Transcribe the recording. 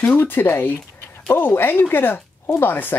2 today. Oh, and you get a, hold on a second.